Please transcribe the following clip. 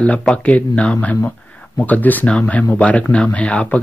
अल्लाह पाक के नाम है, मुक़द्दस नाम है, मुबारक नाम है। आप।